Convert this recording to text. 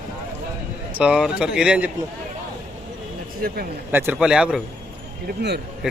So ఇదేం చెప్తున్నా? 1,00,000 రూపాయలు. యాభై. ఇడుపునూరు.